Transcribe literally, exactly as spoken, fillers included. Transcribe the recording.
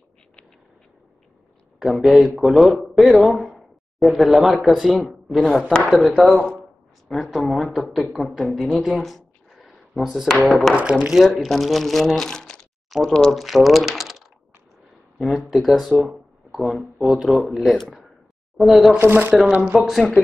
Cambiáis el color, pero pierdes la marca, sí, viene bastante apretado. En estos momentos estoy con tendinitis, no sé si lo voy a poder cambiar. Y también viene otro adaptador, en este caso con otro L E D. Bueno, de todas formas, este era un unboxing.